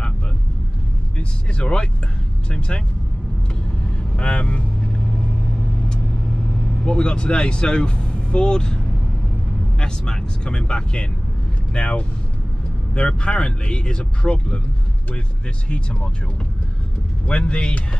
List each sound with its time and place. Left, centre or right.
1.1 s speech: left
4.2 s speech: left
6.8 s speech: left
15.7 s speech: left
17.3 s speech: left